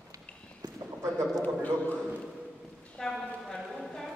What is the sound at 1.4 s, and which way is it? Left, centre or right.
Speech, left.